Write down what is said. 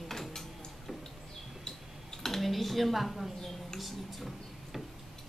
Imedisio mbak mfọn ye imedisio itie.